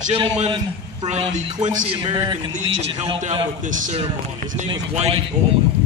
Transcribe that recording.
Gentleman from the Quincy American Legion helped out with this ceremony. His name is Whitey Pullman.